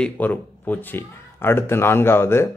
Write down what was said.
ஒரு பூச்சி. அடுத்து நான்காவது.